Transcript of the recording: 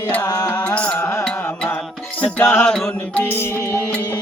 আমার দারুণ।